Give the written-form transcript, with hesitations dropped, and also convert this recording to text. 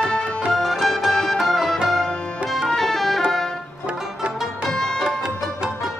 (no speech)